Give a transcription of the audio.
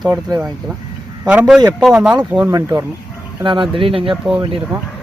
தோட்டத்திலே வாங்கிக்கலாம். வரும்போது எப்போ வந்தாலும் ஃபோன் பண்ணிட்டு வரணும். ஏன்னா நான் திடீர்னு எங்கேயா போக வேண்டியிருக்கும்.